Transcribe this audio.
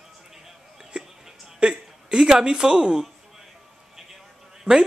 He got me fooled. Maybe.